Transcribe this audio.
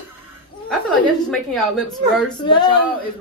I feel like that's just making y'all lips worse, but y'all is.